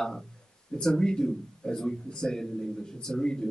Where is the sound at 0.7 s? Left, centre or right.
Centre.